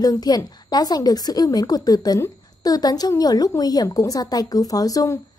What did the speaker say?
Lương thiện đã giành được sự yêu mến của Từ Tấn. Từ Tấn trong nhiều lúc nguy hiểm cũng ra tay cứu Phó Dung.